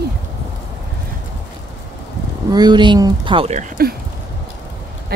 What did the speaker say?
Rooting powder.